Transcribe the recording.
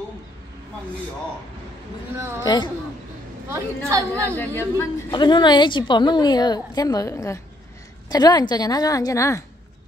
Ở bên nó này chỉ bỏ măng đi thế mà cái thay đổi anh cho nhà nó cho anh cho nó.